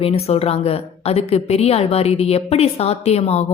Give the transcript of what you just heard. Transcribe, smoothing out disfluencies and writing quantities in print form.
சொல்றாங்க. அதுக்கு பெரியாழ்வார் இது எப்படி சாத்தியமாகும்?